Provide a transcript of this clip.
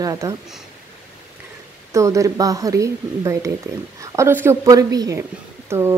रहा था, तो उधर बाहर ही बैठे थे और उसके ऊपर भी है। तो।